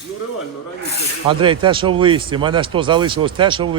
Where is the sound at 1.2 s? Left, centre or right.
Centre.